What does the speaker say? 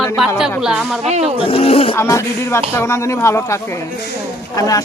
আমার বাচ্চাগুলা আমার দিদির বাচ্চাগুলো যেন ভালো থাকে। আমি।